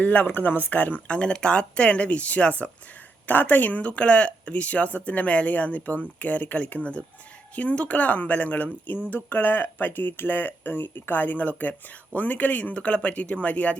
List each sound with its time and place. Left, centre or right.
0.0 s speech: left